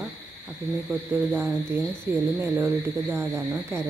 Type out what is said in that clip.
අපි මේ කොත්තුවට දාන්න තියෙන සියලුම එළවලු ටික දාගන්නවා.